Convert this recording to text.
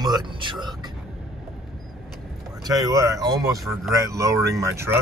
Mudding truck. I tell you what, I almost regret lowering my truck.